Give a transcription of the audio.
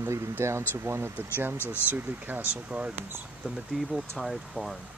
Leading down to one of the gems of Sudeley Castle Gardens, the medieval tithe barn.